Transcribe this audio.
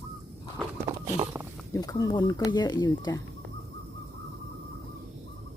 อยู่ข้างบนก็เยอะอยู่จ้ะ